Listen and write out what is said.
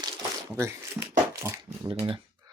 Okay. Oh, balik mo dyan.